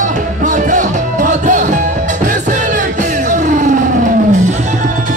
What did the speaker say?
Mata, mata, peseleki.